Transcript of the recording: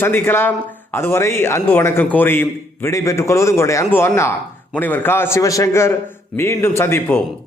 சந்திக்கலாம். அதுவரை அன்பு வணக்கம் கோரி விடை பெற்றுக் கொள்வது உங்களுடைய அன்பு அண்ணா முனைவர் கா. சிவசங்கர். மீண்டும் சந்திப்போம்.